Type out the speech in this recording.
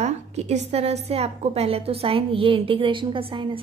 कि इस तरह से आपको पहले तो साइन, ये इंटीग्रेशन का साइन है।